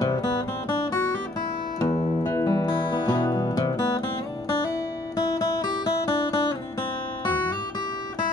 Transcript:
(no speech)